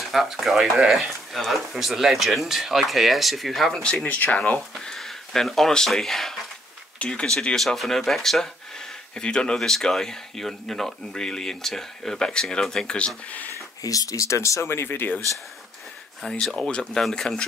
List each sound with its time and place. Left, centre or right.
0.0 s speech: centre
3.8 s speech: centre
4.7 s speech: centre
13.8 s speech: left
16.2 s speech: centre